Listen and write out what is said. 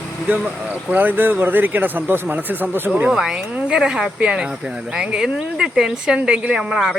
ഇത് കൂടാതെ ഇത് വെറുതെ ഇരിക്കേണ്ട സന്തോഷം, മനസ്സിൽ സന്തോഷം കൂടിയാണ്. ഭയങ്കര ഹാപ്പിയാണ്. ഹാപ്പിയാണല്ലേ? ഭയങ്കര എന്ത് ടെൻഷൻ ഉണ്ടെങ്കിലും നമ്മൾ.